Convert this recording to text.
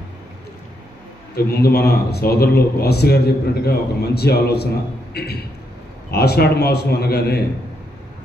ముందు మన సోదరులు వాసు గారు చెప్పినట్టుగా ఒక మంచి ఆలోచన. ఆషాఢ మాసం అనగానే